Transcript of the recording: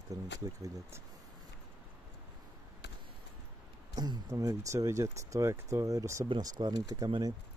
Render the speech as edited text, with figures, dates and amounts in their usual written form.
To není tolik vidět. Tam je více vidět to, jak to je do sebe naskládaný ty kameny.